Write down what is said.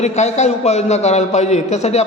काय काय उपाययोजना करायला पाहिजे त्यासाठी.